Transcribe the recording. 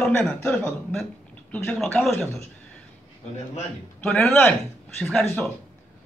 Έναν. Τέλος πάντων, τον ξεχνάω. Καλός κι αυτός. Τον Ερνάνη. Τον Ερνάνη. Σε ευχαριστώ.